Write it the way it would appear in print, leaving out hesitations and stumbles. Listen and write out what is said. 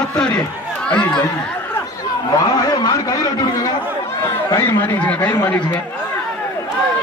மாடு கயிறு விட்டு விடுங்க. கயிறு மாட்டிக்கிச்சுங்க, கயிறு மாட்டிக்கிச்சுங்க.